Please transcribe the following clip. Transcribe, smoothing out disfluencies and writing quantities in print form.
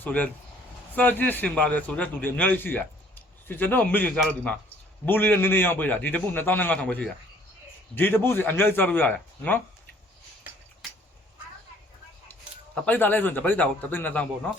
ဆိုတဲ့စားကြည့်ရှင်ပါတယ်ဆိုတဲ့သူတွေအများကြီးရှိတယ်။ကျွန်တော်မိခင်ကြတော့ဒီမှာဘူးလေးနဲ့နည်းနည်းရောင်းပေးတာဒီတပု2500ပဲရှိတယ်။ဒီတပုစီအများကြီးစားလို့ရတယ်နော်။တပိတ်တာလဲဆိုရင်တပိတ်တာကိုတသိန်း2000ပေါ့နော်။